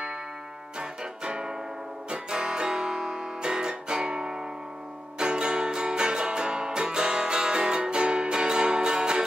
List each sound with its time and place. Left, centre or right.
0.7 s music: right
2.0 s guitar: centre
5.2 s music: right